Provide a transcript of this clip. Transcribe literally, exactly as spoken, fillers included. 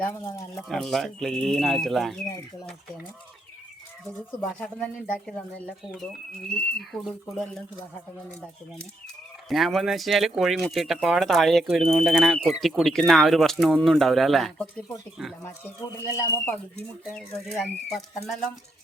ഇതാവുമ്പോ നല്ല നല്ല ക്ലീൻ ആയിട്ടുള്ള ക്ലീൻ ആയിട്ടുള്ള മുട്ടയാണ്. അപ്പൊ ഇത് സുഭാഷേട്ടൻ തന്നെ ഉണ്ടാക്കിയതാണ്. എല്ലാ കൂടും ഈ ഈ കൂടും ഈ കൂടും എല്ലാം സുഭാഷേട്ടൻ തന്നെ ഉണ്ടാക്കിയതാണ്. ഞാൻ വന്നു വെച്ച് കഴിഞ്ഞാൽ കോഴി മുട്ടയിട്ടപ്പാടെ താഴേക്ക് വരുന്നതുകൊണ്ട് അങ്ങനെ കൊത്തി കുടിക്കുന്ന ആ ഒരു പ്രശ്നമൊന്നും ഉണ്ടാവില്ല അല്ലേ? ആ, കൊത്തി പൊട്ടിക്കില്ല. മറ്റേ കൂടിലെല്ലാം ആകുമ്പോ പകുതി മുട്ട ഒരു അഞ്ച് പത്തെണ്ണമെല്ലാം.